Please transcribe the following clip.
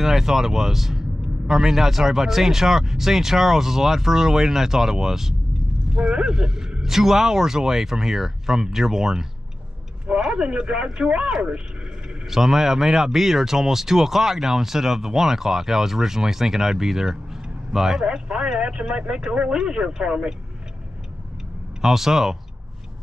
Than I thought it was. I mean, not sorry, but St. Charles is a lot further away than I thought it was. Where is it? 2 hours away from here, from Dearborn. Well, then you drive 2 hours. So I may not be there. It's almost 2 o'clock now instead of the 1 o'clock I was originally thinking I'd be there by. Well, that's fine. That might make it a little easier for me. How so?